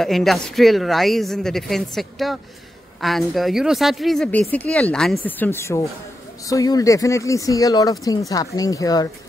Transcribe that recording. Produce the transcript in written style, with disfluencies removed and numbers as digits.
Industrial rise in the defense sector. And Eurosatory is basically a land systems show. So you'll definitely see a lot of things happening here.